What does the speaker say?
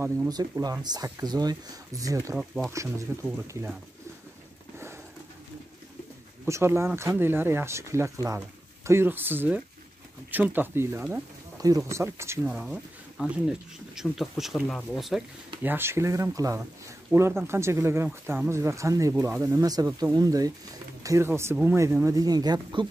Oladigan bo'lsak, ularni 8 oy ziyodroq boqishimizga to'g'ri keladi. Qo'chqorlarni qandaylari yaxshi kilo qiladi? Quyruqsizi cho'ntoq deyiladi. Quyrug'i sal kichkinarog'i. Ana shunday cho'ntoq qo'chqorlarni olsak, yaxshi kilogramm qiladi. Ulardan qancha kilogramm kutamiz va qanday bo'ladi? Nima sababdan unday quyruqsiz bo'lmaydimi degan gap ko'p.